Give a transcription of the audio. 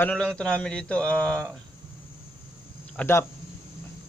Ano lang ito namin dito, adapt.